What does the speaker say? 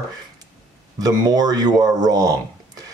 the more you are wrong.